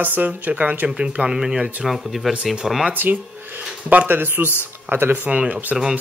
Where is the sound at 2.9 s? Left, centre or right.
Right.